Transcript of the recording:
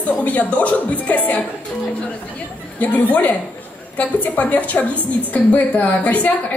У меня должен быть косяк. Я говорю: Воля, как бы тебе помягче объяснить? Как бы это, косяк.